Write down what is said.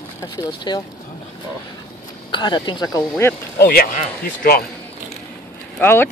I feel his tail. God, that thing's like a whip. Oh yeah, wow. He's strong. Oh, it's